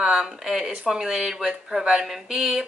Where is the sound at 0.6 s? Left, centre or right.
Right.